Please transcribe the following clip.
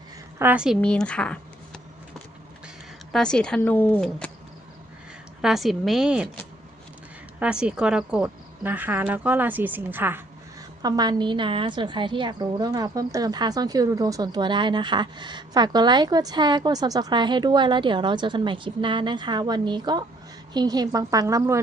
ราศีมีนค่ะ ราศีธนู ราศีเมษ ราศีกรกฎนะคะ แล้วก็ราศีสิงห์ค่ะ ประมาณนี้นะ ส่วนใครที่อยากรู้เรื่องราวเพิ่มเติมทักส่งคิวดูดวงส่วนตัวได้นะคะ ฝากกดไลค์ กดแชร์ กด Subscribe ให้ด้วย แล้วเดี๋ยวเราเจอกันใหม่คลิปหน้านะคะ วันนี้ก็เฮงๆ ปังๆ ร่ำรวย